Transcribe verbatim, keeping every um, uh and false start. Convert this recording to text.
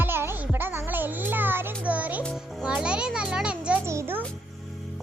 ഇവിടെ ഞങ്ങൾ എല്ലാവരും കയറി വളരെ നല്ലോണം എൻജോയ് ചെയ്തു.